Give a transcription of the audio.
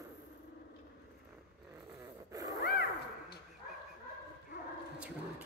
It's really